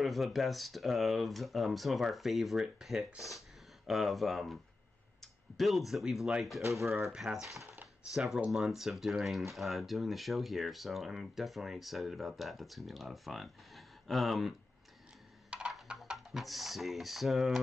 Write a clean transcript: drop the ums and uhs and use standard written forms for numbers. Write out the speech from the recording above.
Of the best of some of our favorite picks of builds that we've liked over our past several months of doing the show here. So I'm definitely excited about that. That's gonna be a lot of fun. Let's see. So